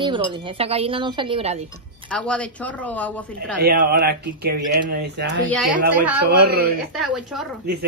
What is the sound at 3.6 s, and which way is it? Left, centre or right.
Speech, right.